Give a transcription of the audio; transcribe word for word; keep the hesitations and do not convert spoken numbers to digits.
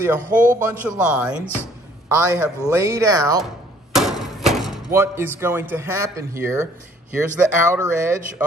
A whole bunch of lines. I have laid out what is going to happen here. Here's the outer edge.